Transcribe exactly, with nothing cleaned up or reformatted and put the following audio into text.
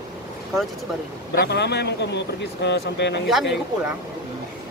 Kalau Cici baru ini. Berapa lama emang kau mau pergi uh, sampai nangis? Ya, minggu pulang.